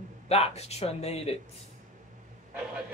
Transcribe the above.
Indoctrinated.